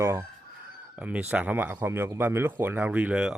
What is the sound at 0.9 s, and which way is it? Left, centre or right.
Speech, right.